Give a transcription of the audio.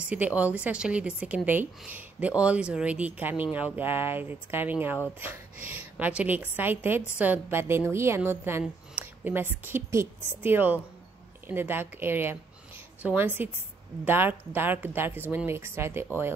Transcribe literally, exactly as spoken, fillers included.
See the oil. This is actually the second day. The oil is already coming out, guys. It's coming out. I'm actually excited. So, but then we are not done. We must keep it still in the dark area. So once it's dark, dark, dark is when we extract the oil.